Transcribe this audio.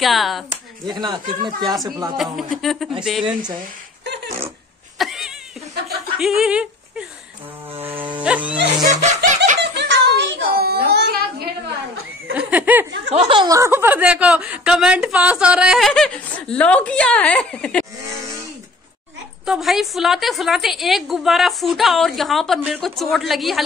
क्या? देखना कितने प्यार से फुलाता हूँ मैं, एक्सपीरियंस है। वहां पर देखो कमेंट पास हो रहे हैं, लोकिया है। तो भाई फुलाते फुलाते एक गुब्बारा फूटा और यहाँ पर मेरे को चोट लगी।